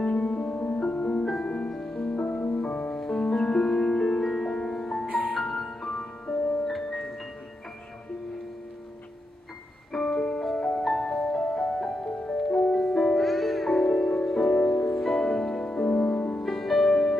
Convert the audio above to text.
(no speech)